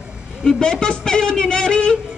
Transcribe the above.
Ibotos tayo ni Neri.